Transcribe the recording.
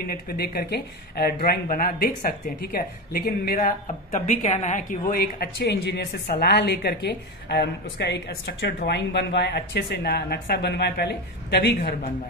Net पे देख करके ड्राइंग बना देख सकते हैं, ठीक है। लेकिन मेरा अब तब भी कहना है कि वो एक अच्छे इंजीनियर से सलाह लेकर के उसका एक स्ट्रक्चर ड्राइंग बनवाए, अच्छे से नक्शा बनवाए पहले, तभी घर बनवाए।